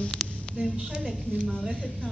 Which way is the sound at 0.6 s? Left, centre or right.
Centre.